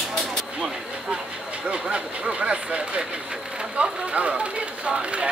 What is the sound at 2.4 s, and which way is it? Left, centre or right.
Speech, right.